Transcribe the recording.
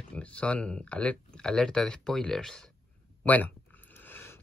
Son alerta de spoilers. Bueno.